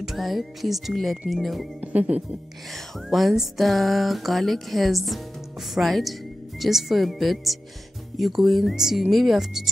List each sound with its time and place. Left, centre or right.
0.0 s speech: centre
1.8 s music: centre
3.1 s speech: centre